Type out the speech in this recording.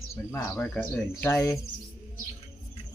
เพิ่นมาเพิ่นก็เอิ้นใส่